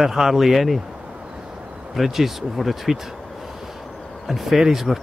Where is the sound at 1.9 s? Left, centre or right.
Centre.